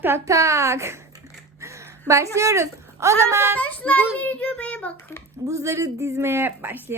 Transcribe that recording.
Tak tak. Başlıyoruz. O zaman Arkadaşlar, videoya bakın. Buzları dizmeye başlayalım.